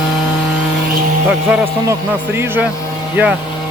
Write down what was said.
Так, зараз станок нас ріже. Я